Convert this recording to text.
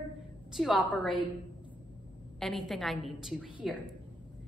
To operate anything I need to here.